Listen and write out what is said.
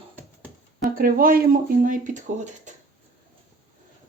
Накриваємо і най підходить.